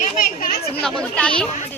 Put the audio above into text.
ಸುಮ್ಮನೆ ಕುಂತಿ.